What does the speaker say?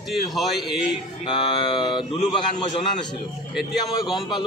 হয় এই দুলু বাগান মই জনা নাছিলোঁ, এতিয়া মই গম পালোঁ।